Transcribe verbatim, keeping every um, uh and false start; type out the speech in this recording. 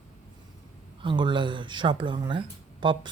அங்குள்ள ஷாப்பில் வாங்கினேன். பாப்.